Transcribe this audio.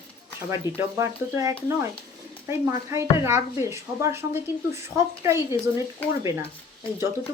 সবার date of birth তো এক নয়, তাই মাথায় এটা রাখবে, সবার সঙ্গে কিন্তু সবটাই রেজোনেট করবে না। তাই যতটুকু।